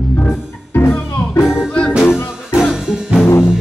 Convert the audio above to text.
Come on now. Bless it, brother. Bless it.